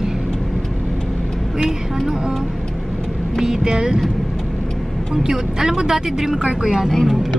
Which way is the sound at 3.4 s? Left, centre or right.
Right.